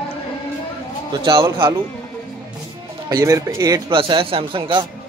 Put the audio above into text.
तो चावल खा लूँ। ये मेरे पे 8 प्लस है सैमसंग का।